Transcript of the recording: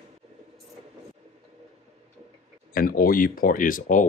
And OE port is O.